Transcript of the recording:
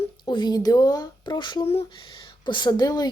У відео прошлому посадили.